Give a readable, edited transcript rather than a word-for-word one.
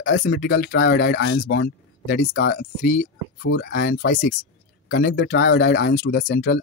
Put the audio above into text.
Asymmetrical triiodide ions bond, that is 3, 4 and 5, 6, connect the triiodide ions to the central